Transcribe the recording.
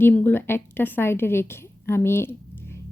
ডিমগুলো একটা সাইডে রেখে আমি